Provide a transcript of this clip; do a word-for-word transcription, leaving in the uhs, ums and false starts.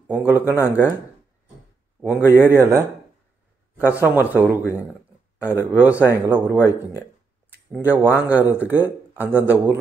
உங்களுக்குன்னு அங்கே உங்கள் ஏரியாவில் கஸ்டமர்ஸை உருவாக்கிங்க, அது விவசாயிங்களை உருவாக்கிங்க. இங்கே வாங்கிறதுக்கு அந்தந்த ஊர்.